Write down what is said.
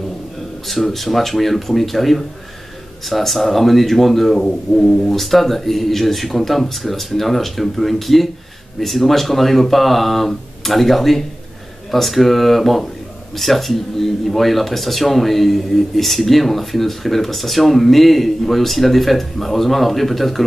Ce match, bon, il y a le premier qui arrive, ça a ramené du monde au stade et je suis content parce que la semaine dernière j'étais un peu inquiet, mais c'est dommage qu'on n'arrive pas à les garder parce que, bon, certes, ils voyaient la prestation et c'est bien, on a fait une très belle prestation, mais ils voyaient aussi la défaite. Et malheureusement, après, peut-être que